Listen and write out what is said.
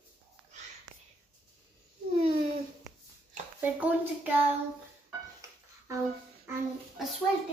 We're going to go out and as well.